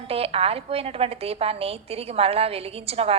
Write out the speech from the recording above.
అంటే ఆరిపోయినటువంటి దీపాన్ని తిరిగి మరలా వెలిగించిన.